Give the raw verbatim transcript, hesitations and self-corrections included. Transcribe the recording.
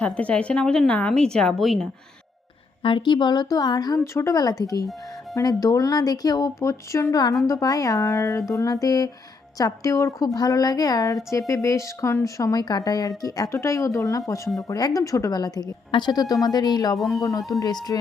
ছাড়তে চাইছে না, বলছে না আমি যাবই না। আর কি বলতো, আরহাম ছোটোবেলা থেকেই মানে দোলনা দেখে ও প্রচণ্ড আনন্দ পায়, আর দোলনাতে চাপতে ওর খুব ভালো লাগে, আর চেপে বেশক্ষণ সময় কাটায় আর কি। এতটাই ও দোলনা পছন্দ করে একদম ছোটোবেলা থেকে। আচ্ছা, তো তোমাদের এই লবঙ্গ নতুন রেস্টুরেন্ট।